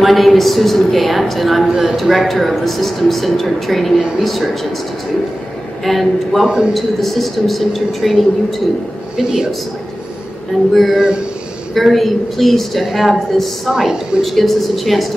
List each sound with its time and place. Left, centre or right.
0.0 s a woman's voice: centre
5.9 s a woman's voice: centre
6.4 s a man's voice: right
6.7 s a woman's voice: centre
9.1 s speech: centre
10.7 s a woman's voice: centre